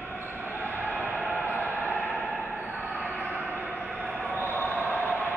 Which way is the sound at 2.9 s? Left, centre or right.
Right.